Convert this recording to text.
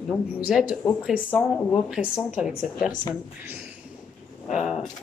Donc vous êtes oppressant ou oppressante avec cette personne.